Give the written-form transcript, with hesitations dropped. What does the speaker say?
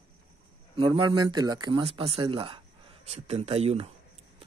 Normalmente la que más pasa es la 71.